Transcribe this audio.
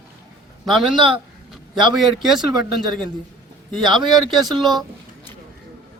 నా మీద 57 కేసులు పెట్టడం జరిగింది. ఈ 57 కేసుల్లో